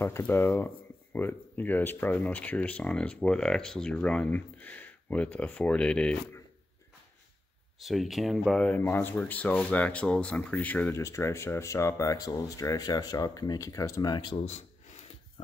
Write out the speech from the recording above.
Talk about what you guys probably most curious on is what axles you run with a Ford 8.8. So you can buy Mazworx sells axles. I'm pretty sure they're just Driveshaft Shop axles. Driveshaft Shop can make you custom axles.